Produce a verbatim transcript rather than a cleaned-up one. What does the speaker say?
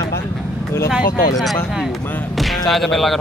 เออเราเข้าต่อเลยได้ปะหิวมาก ใช่จะเป็นลอยกระทง